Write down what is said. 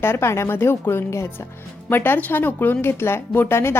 मटार पाण्यामध्ये उकळून घ्यायचा. मटार छान उकळून घेतलाय. बोटाने.